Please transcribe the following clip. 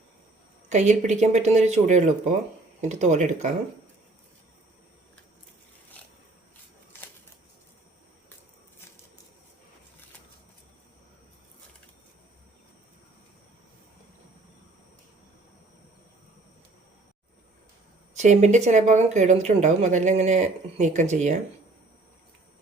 കയ്യിൽ പിടിക്കാൻ പറ്റുന്നൊരു ചൂടേ ഉള്ളൂ ഇപ്പോൾ. ഇതിന്റെ തോലെടുക്കാം. ചേമ്പിന്റെ ചില ഭാഗം കേടുവന്നിട്ടുണ്ടാവും, അതെല്ലാം ഇങ്ങനെ നീക്കം ചെയ്യാം.